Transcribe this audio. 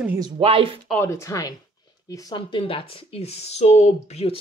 His wife all the time is something that is so beautiful.